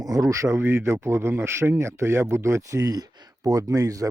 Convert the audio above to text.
Груша вийде в плодоношення, то я буду оці по одній.